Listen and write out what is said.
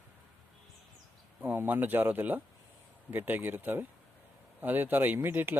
ಮಣ್ಣು ಜಾರೋದಿಲ್ಲ, ಗಟ್ಟಿಯಾಗಿ ಇರುತ್ತವೆ. ಅದೇ ಥರ ಇಮಿಡಿಯೇಟ್ಲಿ.